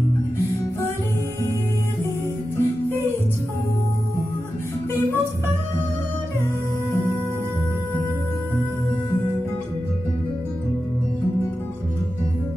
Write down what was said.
För evigt vi två, vi mot världen.